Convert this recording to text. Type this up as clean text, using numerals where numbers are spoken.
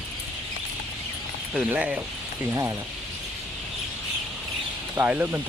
ตื่นแล้วตี 5แล้ว สายเริ่มเป็น